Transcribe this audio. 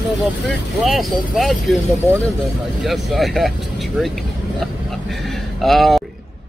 Of a big glass of vodka in the morning, then I guess I have to drink.